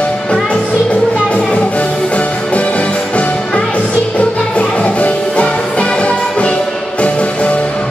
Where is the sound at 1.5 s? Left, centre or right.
Left.